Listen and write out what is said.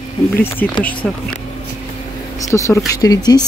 Блестит аж сахар. 144,10.